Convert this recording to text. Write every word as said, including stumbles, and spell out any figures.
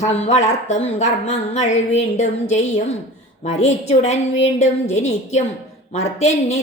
വളർത്തും കർമ്മങ്ങൾ വീണ്ടും ചെയ്യും, മരിച്ചുടൻ വീണ്ടും ജനിക്കും മർത്യന്നി.